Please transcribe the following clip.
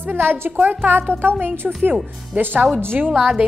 Possibilidade de cortar totalmente o fio, deixar o DIU lá.